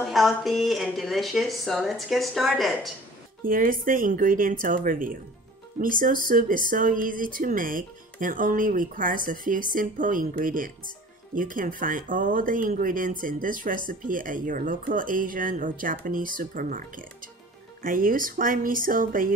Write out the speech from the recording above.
Healthy and delicious, so let's get started. Here is the ingredients overview. Miso soup is so easy to make and only requires a few simple ingredients. You can find all the ingredients in this recipe at your local Asian or Japanese supermarket. I use white miso, but you